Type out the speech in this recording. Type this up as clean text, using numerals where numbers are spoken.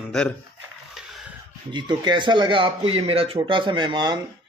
अंदर जी। तो कैसा लगा आपको ये मेरा छोटा सा मेहमान?